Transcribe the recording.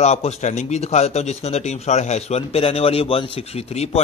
आपको स्टैंडिंग भी दिखा देता हूँ, जिसके अंदर team star #1 पे रहने वाली है 163।